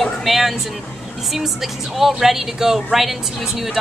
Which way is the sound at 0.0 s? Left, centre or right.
Centre.